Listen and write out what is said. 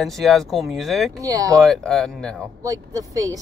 And she has cool music. Yeah. But no. Like the face.